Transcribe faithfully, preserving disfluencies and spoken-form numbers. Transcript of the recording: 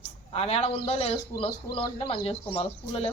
ఆ మేడం ఉందో లేదో స్కూల్లో స్కూల్లో ఉంటేనే మనం చేసుకోవాలి. స్కూల్లో.